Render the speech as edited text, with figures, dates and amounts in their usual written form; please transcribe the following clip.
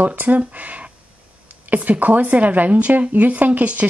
To them. It's because they're around you. You think it's just